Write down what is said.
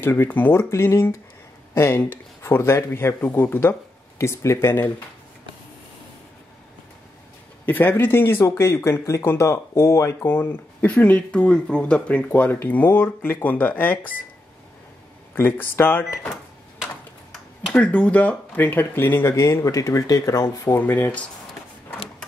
Little bit more cleaning, and for that we have to go to the display panel. If everything is okay, you can click on the O icon. If you need to improve the print quality more, click on the X, click start. It will do the printhead cleaning again, but it will take around 4 minutes.